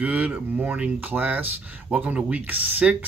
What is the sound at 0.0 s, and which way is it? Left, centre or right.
Speech, right.